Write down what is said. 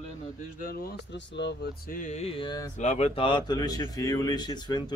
Nădejdea noastră, slavă Ție! Slavă Tatălui și Fiului și Sfântului.